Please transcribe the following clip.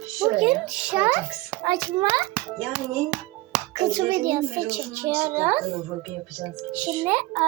Bugün şarj açma Yani kutu videosu çekiyoruz. Vurgu yapacağız. Şimdi.